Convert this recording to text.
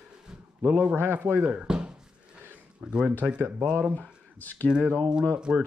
A little over halfway there. I'll go ahead and take that bottom and skin it on up where